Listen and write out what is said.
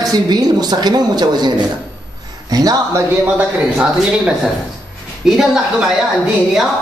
خصني نبين المستقيمين المتوازيين بعدا. هنا ما ذاكرينش، عطيني غير المسافات. إذا لاحظوا معايا عندي هنا.